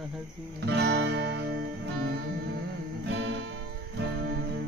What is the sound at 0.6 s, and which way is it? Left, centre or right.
Music, right.